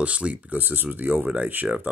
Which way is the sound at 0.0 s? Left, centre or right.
Right.